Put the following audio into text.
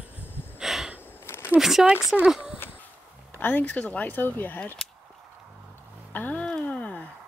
Would you like some more? I think it's because the light's over your head. Ah.